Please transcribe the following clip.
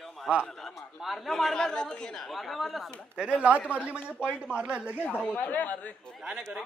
हा. मारल्या मारल्या मारल्या मारल्या. त्याने लात मारली म्हणजे पॉइंट मारला, लगेच धावत.